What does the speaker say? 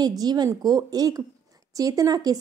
जीवन को एक चेतना के।